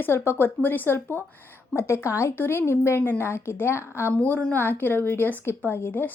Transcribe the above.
ಸ್ವಲ್ಪ ಕೊತ್ತಂಬರಿ ಸೊಪ್ಪು ಮತ್ತು ಕಾಯಿ ತುರಿ, ನಿಂಬೆಹಣ್ಣನ್ನು ಹಾಕಿದ್ದೆ. ಆ ಮೂರನ್ನು ಹಾಕಿರೋ ವೀಡಿಯೋ ಸ್ಕಿಪ್ ಆಗಿದೆ.